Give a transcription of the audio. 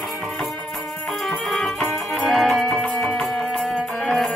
(no speech)